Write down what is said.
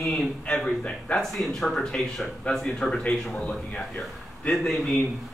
Mean everything? That's the interpretation. That's the interpretation we're looking at here. Did they mean